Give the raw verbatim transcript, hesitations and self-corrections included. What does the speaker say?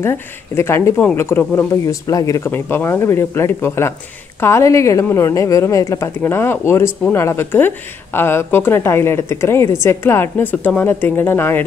இது கண்டிப்பாக உங்களுக்கு ரொம்ப ரொம்ப யூஸ்ஃபுல்லாக இருக்கும். இப்போ வாங்க வீடியோக்குள்ளாடி போகலாம். காலையில் எழும்புனோடனே வெறும் வயிற்றுல பார்த்தீங்கன்னா ஒரு ஸ்பூன் அளவுக்கு கோகோனட் ஆயில் எடுத்துக்கிறேன். இது செக்கில் ஆட்டின சுத்தமான தேங்காய் நான்.